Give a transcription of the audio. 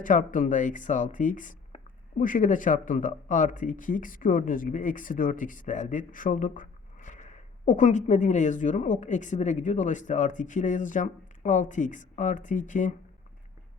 Çarptığımda eksi 6x. Bu şekilde çarptığımda artı 2x, gördüğünüz gibi eksi 4x de elde etmiş olduk. Okun gitmediğiyle yazıyorum. Ok eksi 1'e gidiyor. Dolayısıyla artı 2 ile yazacağım. 6x artı 2.